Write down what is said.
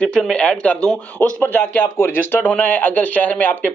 में ऐड कर दूं, उस पर जाके आपको रजिस्टर्ड होना है। अगर शहर में आपके